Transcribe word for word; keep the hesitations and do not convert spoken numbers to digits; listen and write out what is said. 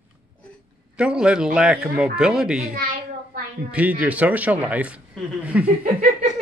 Don't let a lack of mobility impede your social life.